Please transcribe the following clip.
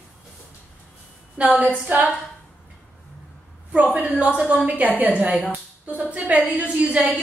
Now let's start. Profit and loss account में क्या क्या जाएगा? तो सबसे पहली जो चीज जाएगी।